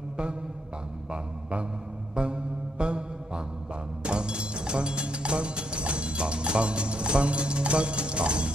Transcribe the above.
Bum bum bum bum bum bum bum bum bum bum bum bum bum bum.